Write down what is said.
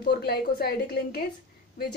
4 glycosidic linkage, which